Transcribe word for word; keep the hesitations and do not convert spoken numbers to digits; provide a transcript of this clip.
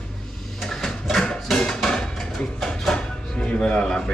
Vittu. Siivelä läpi.